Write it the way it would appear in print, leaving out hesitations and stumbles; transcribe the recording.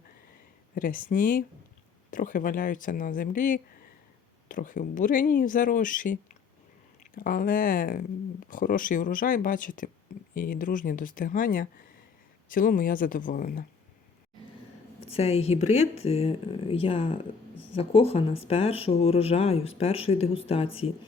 Рясні, трохи валяються на землі, трохи в бурині заросші, але хороший урожай, бачите, і дружнє достигання. В цілому я задоволена. В цей гібрид я закохана з першого урожаю, з першої дегустації.